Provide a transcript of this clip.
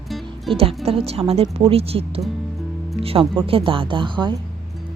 এই ডাক্তার হচ্ছে আমাদের পরিচিত, সম্পর্কে দাদা হয়।